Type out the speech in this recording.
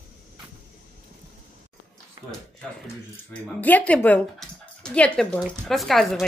Стой, сейчас побежишь к своей маме. Где ты был? Где ты был? Рассказывай.